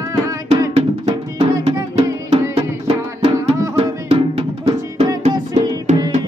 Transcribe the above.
چٹی وے کمینے، شالا ہووی خوشی وے نصیبے۔